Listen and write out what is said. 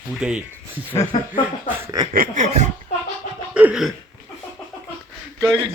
Bu değil. Kanka.